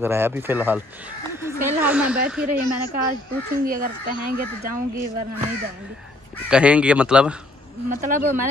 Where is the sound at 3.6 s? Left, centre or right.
Right.